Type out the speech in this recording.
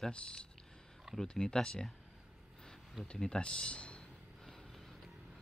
Rutinitas ya, rutinitas.